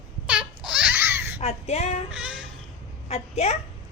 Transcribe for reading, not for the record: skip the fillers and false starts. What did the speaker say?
आत्या, आत्या.